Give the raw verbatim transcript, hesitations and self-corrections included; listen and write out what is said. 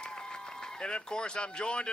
And of course, I'm joined.